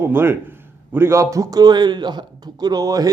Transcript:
복음을 우리가 부끄러워해.